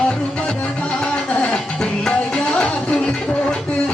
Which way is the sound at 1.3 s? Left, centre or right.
Left.